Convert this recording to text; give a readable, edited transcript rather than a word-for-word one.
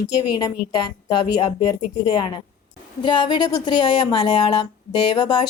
വീണ മീട്ടാൻ കവി അഭ്യർത്ഥിക്കുകയാണ്. ദ്രാവിഡപുത്രിയായ മലയാളം ദേവഭാഷ.